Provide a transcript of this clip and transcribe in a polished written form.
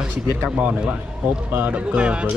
Chi tiết carbon này các bạn, ốp động cơ với.